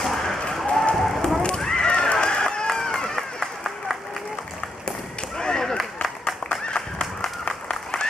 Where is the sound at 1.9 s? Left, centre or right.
Left.